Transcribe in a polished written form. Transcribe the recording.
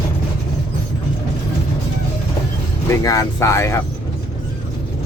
มีงานทรายครับ